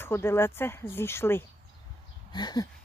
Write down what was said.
Сходили, а це зійшли.